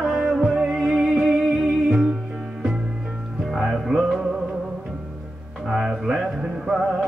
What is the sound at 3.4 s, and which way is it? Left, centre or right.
Music, centre.